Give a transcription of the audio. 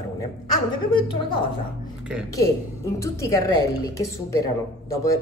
Ah, non vi avevo detto una cosa. Che in tutti i carrelli che superano, dopo